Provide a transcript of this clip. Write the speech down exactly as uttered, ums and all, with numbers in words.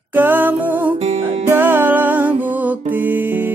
Kamu adalah bukti.